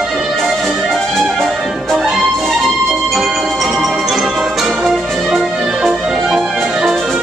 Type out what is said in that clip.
(no speech)